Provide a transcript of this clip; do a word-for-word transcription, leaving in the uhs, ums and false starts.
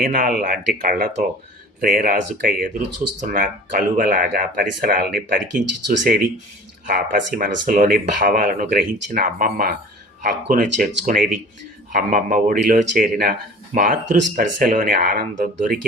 మీనాల్లాంటి కళ్ళతో రేరాజుకై ఎదురు చూస్తున్న కలువలాగా పరిసరాల్ని పరికించి చూసేది. ఆ పసి మనసులోని భావాలను గ్రహించిన అమ్మమ్మ అక్కున చేర్చుకునేది. అమ్మమ్మ ఒడిలో చేరిన మాతృస్పర్శలోని ఆనందం దొరికి.